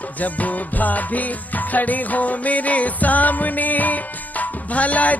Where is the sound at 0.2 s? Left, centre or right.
Left.